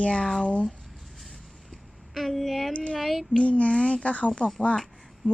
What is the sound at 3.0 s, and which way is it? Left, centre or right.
Speech, centre.